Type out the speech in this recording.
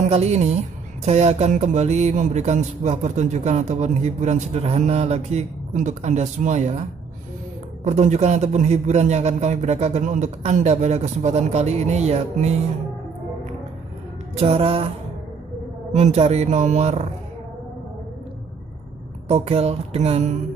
Kali ini saya akan kembali memberikan sebuah pertunjukan ataupun hiburan sederhana lagi untuk Anda semua ya. Pertunjukan ataupun hiburan yang akan kami berikan untuk Anda pada kesempatan kali ini yakni cara mencari nomor togel dengan